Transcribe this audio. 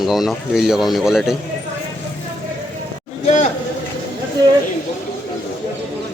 ઘઉંનો જોઈ લો ઘઉંની ક્વોલિટી.